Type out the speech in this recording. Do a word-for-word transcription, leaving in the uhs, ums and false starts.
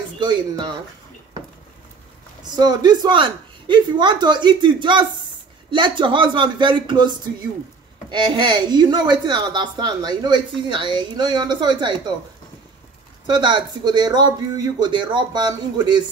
It's going now. So this one, if you want to eat it, just let your husband be very close to you. Uh-huh. You know wetin I understand now. You know wetin I, you know, you understand wetin I talk. So that he go dey rub you, you go dey rub am, he go dey.